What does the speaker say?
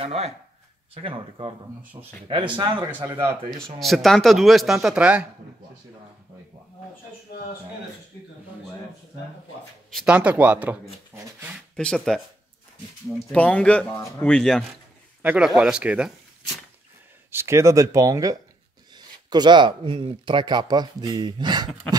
Anno è? Sai che non ricordo. Non so se È Alessandro che sa le date, io sono 72, 73. Sì, bravo. Eccoli qua. No, c'è sulla scheda c'è scritto 74. 74. Pensa a te. Pong William. Eccola qua la scheda. Scheda del Pong. Cos'ha? Un 3K di...